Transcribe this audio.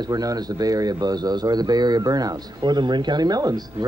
We're known as the Bay Area Bozos or the Bay Area Burnouts. Or the Marin County Melons.